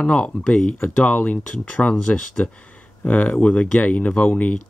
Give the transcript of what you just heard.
Cannot be a Darlington transistor with a gain of only